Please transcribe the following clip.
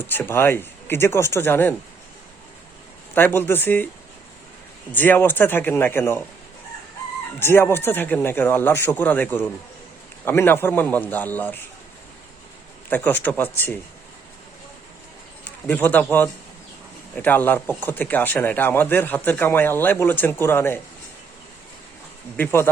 হচ্ছে ভাই, কি যে কষ্ট জানেন। তাই বলতেছি, যে অবস্থায় থাকেন না কেন, যে অবস্থায় থাকেন না কেন, আল্লাহর শুকর আদায় করুন। আমি নাফরমান বান্দা আল্লাহর, তাই কষ্ট পাচ্ছি। বিপদ আপদ এটা আল্লাহর পক্ষ থেকে আসে না, এটা আমাদের হাতের কামাই। আল্লাহ বলেছেন কোরআনে, বিপদ।